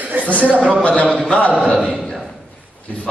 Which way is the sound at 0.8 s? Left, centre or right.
Left.